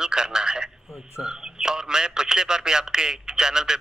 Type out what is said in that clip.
करना है। अच्छा। और मैं पिछले बार भी आपके चैनल पे।